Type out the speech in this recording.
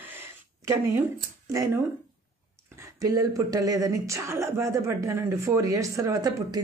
కానీ నేను పిల్లలు పుట్టలేదని చాలా బాధపడ్డానండి. 4 years తర్వాత పుట్టింది.